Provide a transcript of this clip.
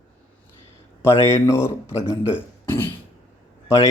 Pazhayannur Prakhand.